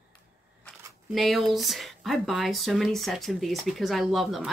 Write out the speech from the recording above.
Nails. I buy so many sets of these because I love them.